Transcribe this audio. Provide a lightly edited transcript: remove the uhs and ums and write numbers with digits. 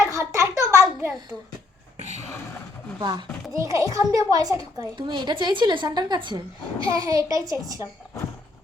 ঘর থাকতো বাঘ বেরতো। বাহ! যে এখান দিয়ে পয়সা ঢুকায়। তুমি এটা চেয়েছিলে সান্টার কাছে? হ্যাঁ, এটাই চাইছিলাম।